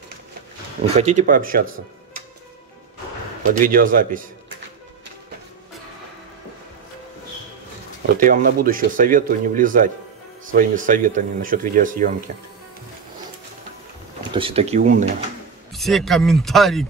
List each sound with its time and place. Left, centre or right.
0.8 s speech: centre
3.5 s speech: right
8.2 s speech: right
14.3 s speech: centre
15.7 s speech: centre